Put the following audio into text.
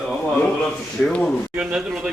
Ama arabalar Şey olur. Yönlendir o da.